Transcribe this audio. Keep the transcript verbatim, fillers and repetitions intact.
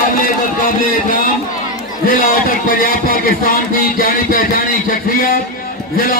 काबिल इज़्ज़त काबिल एहतराम, जिला अटक पंजाब पाकिस्तान की जानी पहचानी शख्सियत, जिला।